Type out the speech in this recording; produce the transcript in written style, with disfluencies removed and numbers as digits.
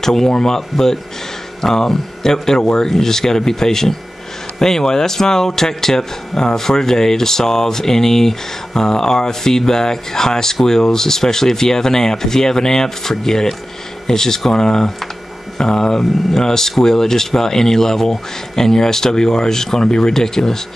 to warm up, but it'll work. You just got to be patient. But anyway, that's my little tech tip for today to solve any RF feedback, high squeals, especially if you have an amp. If you have an amp, forget it. It's just going to squeal at just about any level, and your SWR is just going to be ridiculous.